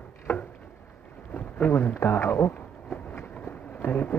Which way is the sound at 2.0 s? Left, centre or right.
Left.